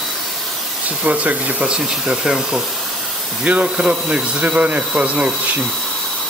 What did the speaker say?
W sytuacjach, gdzie pacjenci trafiają po wielokrotnych zrywaniach paznokci.